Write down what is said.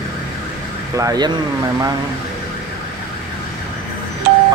Klien memang.